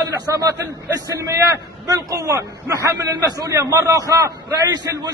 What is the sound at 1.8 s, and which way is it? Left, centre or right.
Speech, right.